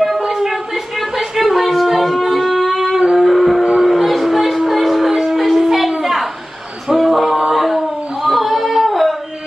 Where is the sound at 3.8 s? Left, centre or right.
Centre.